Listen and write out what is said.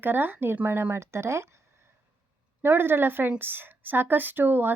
ನಿರ್ಮಾಣ ಮಾಡ್ತಾರೆ. ನೋಡಿದ್ರಲ್ಲ ಫ್ರೆಂಡ್ಸ್, ಸಾಕಷ್ಟು.